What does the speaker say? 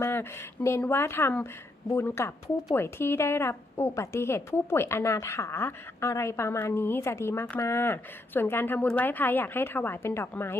ากๆ เน้นว่าทำบุญกับผู้ป่วยที่ได้รับอุบัติเหตุผู้ป่วยอนาถาอะไรประมาณนี้จะดีมากๆ ส่วนการทำบุญไหว้พระอยากให้ถวายเป็นดอกไม้